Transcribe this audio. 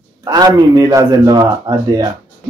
ብጣዕሚ ሜላ ዘለዋ ኣደ እያ።